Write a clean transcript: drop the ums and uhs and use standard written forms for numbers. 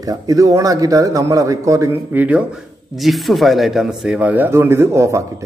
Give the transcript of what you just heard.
ഇത് ഓൺ ആക്കിയിട്ടാൽ നമ്മളെ recording video GIF ഫയലായിട്ടാണ് save ആകുക. അതുകൊണ്ട് ഇത് ഓഫ് ആക്കിയിട്ട്.